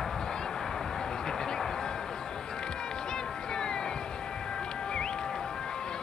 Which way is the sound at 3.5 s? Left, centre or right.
Left.